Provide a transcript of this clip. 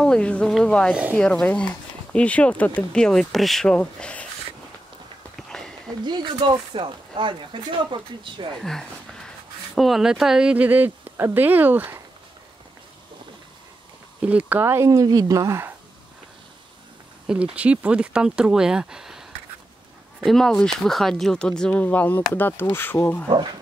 Малыш завывает первый. Еще кто-то белый пришел. День удался. Аня, хотела попить чай? Вон, это или Дейл, или Кай, не видно. Или Чип, вот их там трое. И малыш выходил, тот завывал, но куда-то ушел.